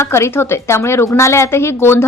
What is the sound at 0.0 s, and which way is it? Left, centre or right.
A woman's voice, left.